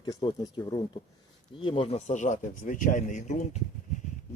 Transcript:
Кислотністю ґрунту. Її можна саджати в звичайний ґрунт.